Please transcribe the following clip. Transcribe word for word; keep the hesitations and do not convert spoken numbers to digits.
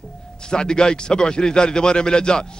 تسع دقائق سبعة وعشرين ثانية ثمانية من الأجزاء.